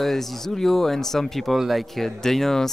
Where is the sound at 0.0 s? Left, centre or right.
Centre.